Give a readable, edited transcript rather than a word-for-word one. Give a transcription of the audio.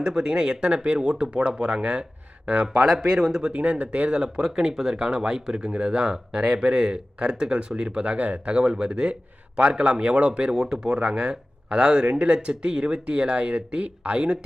வந்து பார்த்திங்கன்னா எத்தனை பேர் ஓட்டு போட போகிறாங்க? பல பேர் வந்து பார்த்திங்கன்னா இந்த தேர்தலை புறக்கணிப்பதற்கான வாய்ப்பு இருக்குங்கிறது தான் நிறைய பேர் கருத்துக்கள் சொல்லியிருப்பதாக தகவல் வருது. பார்க்கலாம் எவ்வளோ பேர் ஓட்டு போடுறாங்க. அதாவது 2,27,500.